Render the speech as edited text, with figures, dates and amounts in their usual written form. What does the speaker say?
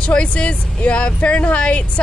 Choices, you have Fahrenheit,